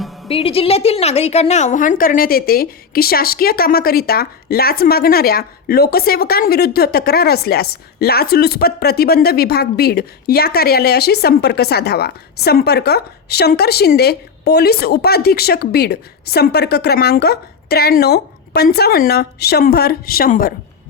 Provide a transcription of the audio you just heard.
बीड जिल्ह्यातील नागरिकांना आवाहन करण्यात येते की शासकीय कामाकरिता लाच मागणाऱ्या लोकसेवकांविरुद्ध तक्रार असल्यास लाचलुचपत प्रतिबंध विभाग बीड या कार्यालयाशी संपर्क साधावा. संपर्क: शंकर शिंदे, पोलीस उपाधीक्षक बीड. संपर्क क्रमांक 9355100100.